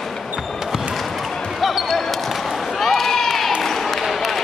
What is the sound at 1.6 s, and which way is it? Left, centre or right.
Basketball bounce, centre.